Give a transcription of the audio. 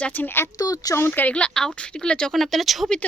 যাচ্ছেন এত চমৎকার এগুলো আউটফিটগুলো যখন আপনারা ছবিতে।